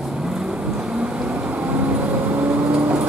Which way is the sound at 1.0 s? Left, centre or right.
Right.